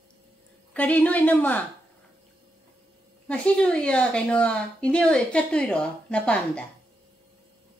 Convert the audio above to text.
ꯀꯔꯤꯅꯣ ꯏꯅꯝꯃ? ꯉꯁꯤꯁꯨ ꯀꯩꯅꯣ, ꯏꯅꯦ ꯍꯣꯏ ꯆꯠꯇꯣꯏꯔꯣ ꯅꯄꯥꯝꯗ?